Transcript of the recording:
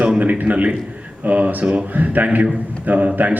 ಒಂದು ನಿಟ್ಟಿನಲ್ಲಿ. So thank you, thanks.